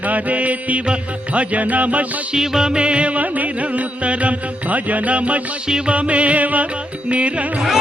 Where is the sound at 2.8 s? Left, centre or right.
Right.